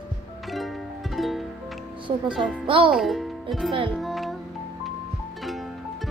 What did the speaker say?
Super soft. Oh, it fell.